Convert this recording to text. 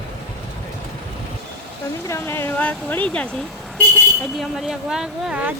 તો મિત્રો, અમે વાળક વળી જશે. હજી અમારી એક વાળક હોય.